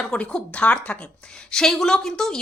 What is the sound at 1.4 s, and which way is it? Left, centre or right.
Speech, centre.